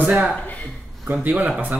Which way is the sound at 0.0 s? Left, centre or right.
Right.